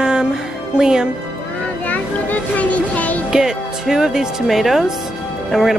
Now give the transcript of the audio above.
Liam, get 2 of these tomatoes, and we're going to